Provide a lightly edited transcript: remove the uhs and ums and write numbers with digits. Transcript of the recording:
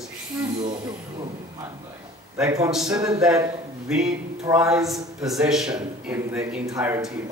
They considered that the prize possession in the entirety.